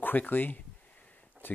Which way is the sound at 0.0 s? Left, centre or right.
Left.